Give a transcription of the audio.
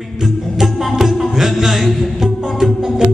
At night.